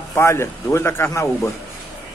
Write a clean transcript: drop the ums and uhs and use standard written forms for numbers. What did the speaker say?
Palha do olho da carnaúba.